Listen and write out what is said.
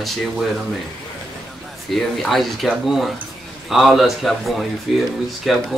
Shit with them, and feel me? I just kept going. All us kept going, you feel me? We just kept going.